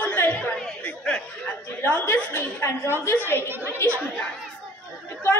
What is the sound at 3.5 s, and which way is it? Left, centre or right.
Speech, right.